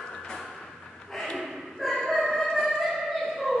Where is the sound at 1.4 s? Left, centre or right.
Centre.